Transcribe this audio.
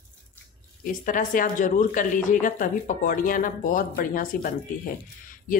इस तरह से आप ज़रूर कर लीजिएगा, तभी पकौड़ियाँ ना बहुत बढ़िया सी बनती है। ये।